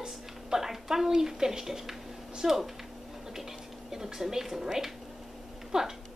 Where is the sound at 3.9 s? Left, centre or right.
Centre.